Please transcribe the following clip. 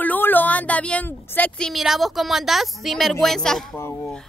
Lulo anda bien sexy, mira vos cómo andás, sin vergüenza.